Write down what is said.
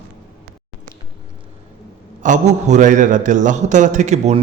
আবু হুরাইরা রাদিয়াল্লাহু তাআলা থেকে।